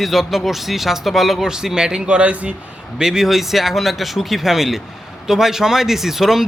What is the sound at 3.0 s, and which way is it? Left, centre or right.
A man's voice, centre.